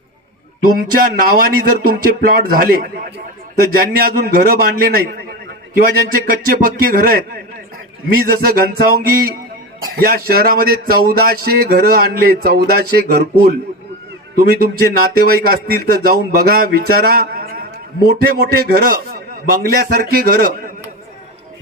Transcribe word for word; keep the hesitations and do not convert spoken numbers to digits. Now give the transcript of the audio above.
तुमच्या नावाने जर तुमचे प्लॉट झाले तर ज्यांनी अजून घरं बांधले नाहीत किंवा ज्यांचे कच्चे पक्के घरं आहेत, मी जसं घनसावंगी या शहरामध्ये चौदाशे घरं आणले, चौदाशे घरकुल, तुम्ही तुमचे नातेवाईक असतील तर जाऊन बघा, विचारा. मोठे मोठे घरं, बंगल्यासारखे घरं.